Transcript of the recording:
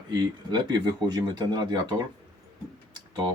I lepiej wychłodzimy ten radiator, to